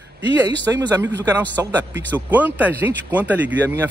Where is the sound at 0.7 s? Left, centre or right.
Centre.